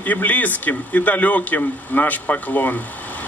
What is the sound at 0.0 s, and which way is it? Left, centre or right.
A man's voice, left.